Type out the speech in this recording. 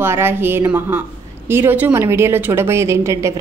వారాహి నమః. ఈరోజు మన వీడియోలో చూడబోయేది ఏంటంటే